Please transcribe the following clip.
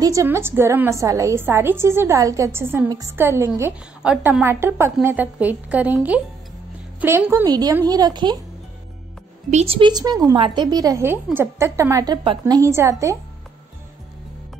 आधी चम्मच गरम मसाला। ये सारी चीज़ें डाल के अच्छे से मिक्स कर लेंगे और टमाटर पकने तक वेट करेंगे। फ्लेम को मीडियम ही रखें, बीच बीच में घुमाते भी रहे जब तक टमाटर पक नहीं जाते।